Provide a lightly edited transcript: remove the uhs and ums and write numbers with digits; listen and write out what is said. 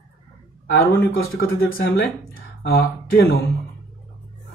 R1 equals to कति दिएको छ हामीलाई? 10 ओम।